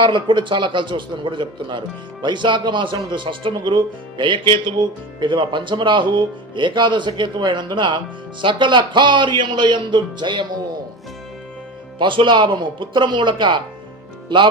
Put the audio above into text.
కూడా చాలా కలిసి వస్తుందని కూడా చెప్తున్నారు. వైశాఖ మాసంలో షష్టమ గురు, వ్యయకేతువు, విధవ పంచమరాహువు, ఏకాదశ కేతువు అయినందున సకల కార్యముల యందు జయము, పశులాభము, పుత్రమూలక లాభం.